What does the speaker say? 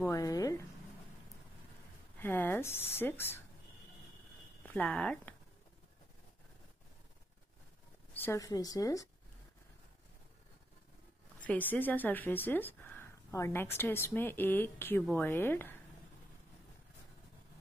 Cuboid has 6 flat surfaces, faces या surfaces. और next है इसमें ए क्यूबॉइड।